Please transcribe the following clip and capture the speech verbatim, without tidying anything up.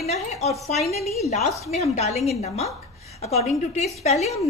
है। और finally last में हम डालेंगे नमक according to test. पहले हम।